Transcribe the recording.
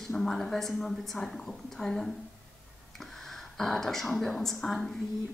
Normalerweise nur in bezahlten Gruppen teile. Da schauen wir uns an, wie